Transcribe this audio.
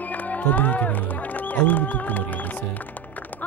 කොබේගමේ අවුරුදු කුමරිය ලෙස.